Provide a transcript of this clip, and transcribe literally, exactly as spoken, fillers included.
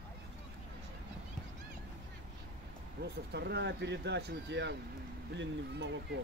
Просто вторая передача у тебя, блин, не в молоко.